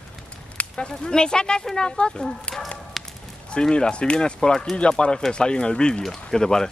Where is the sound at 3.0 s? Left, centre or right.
Centre.